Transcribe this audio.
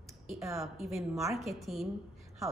even marketing, how